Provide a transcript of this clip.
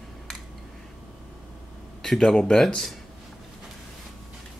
Two double beds.